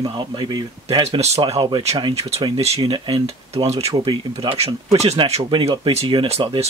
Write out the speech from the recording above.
Maybe there has been a slight hardware change between this unit and the ones which will be in production, which is natural. When you've got beta units like this,